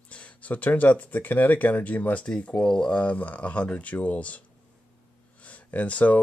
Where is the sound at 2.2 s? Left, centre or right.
Centre.